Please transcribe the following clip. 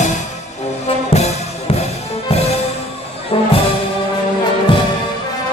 (no speech)